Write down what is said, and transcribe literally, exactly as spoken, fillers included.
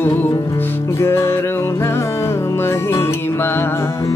गरौँ न महिमा।